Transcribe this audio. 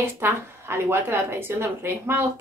Esta, al igual que la tradición de los Reyes Magos,